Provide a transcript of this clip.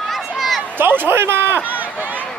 走出去嘛！